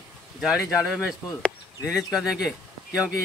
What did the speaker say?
झाड़ी झाड़वे में इसको रिलीज कर देंगे, क्योंकि।